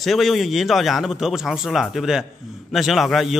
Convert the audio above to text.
谁会用银造假？那不得不偿失了，对不对？那行，老哥，以。